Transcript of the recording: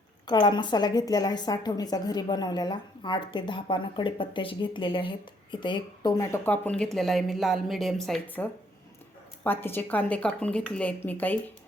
काळा मसाला घेतलेला आहे साठवणीचा घरी बनवलेला. 8 ते 10 पानं कढीपत्त्याचे घेतलेले आहेत. इथं एक टोमॅटो कापून घेतलेला आहे मी लाल मीडियम साईजचं. पातीचे कांदे कापून घेतलेले आहेत मी काही.